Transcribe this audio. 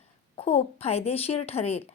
खूप फायदेशीर ठरेल.